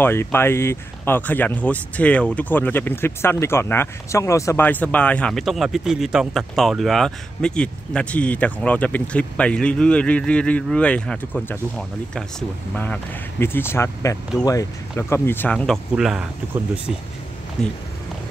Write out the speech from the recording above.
อยไป ขยันโฮสเทลทุกคนเราจะเป็นคลิปสั้นไปก่อนนะ ช่องเราสบายๆหาไม่ต้องมาพิธีรีตองตัดต่อเหลือไม่กี่นาที แต่ของเราจะเป็นคลิปไปเรื่อยๆเรื่อยๆเรื่อยๆฮะทุกคนจะดูหอนาฬิกาสวยมาก มีที่ชาร์จแบตด้วย แล้วก็มีช้างดอกกุหลาบทุกคนดูสิ นี่